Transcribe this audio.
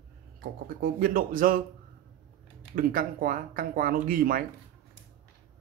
Có biên độ dơ, đừng căng quá, căng quá nó ghì máy.